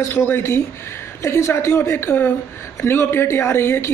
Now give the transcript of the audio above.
हो गई थी। लेकिन साथियों, अब एक न्यू अपडेट आ रही है कि।